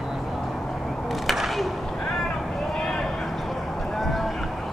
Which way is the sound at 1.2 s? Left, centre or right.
Centre.